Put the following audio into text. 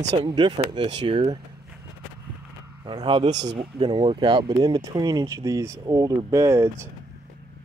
Something different this year. I don't know how this is going to work out, but in between each of these older beds,